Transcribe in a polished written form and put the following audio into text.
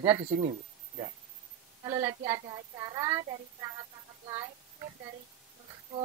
Di sini, Bu. Enggak. Kalau lagi ada acara dari perangkat-perangkat lain, dari